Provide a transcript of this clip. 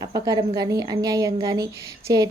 అపకారం కానీ అన్యాయం కానీ.